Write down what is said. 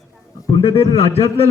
कोणत्या तरी राज्यातले.